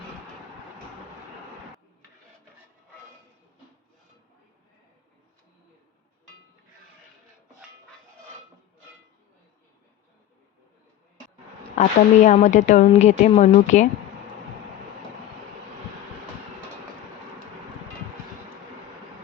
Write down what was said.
आता मी यामध्ये तळून घेते मनुके.